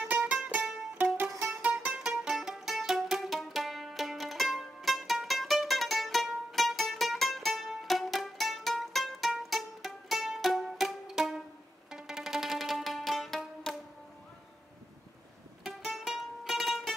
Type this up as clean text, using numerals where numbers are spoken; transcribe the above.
(no speech)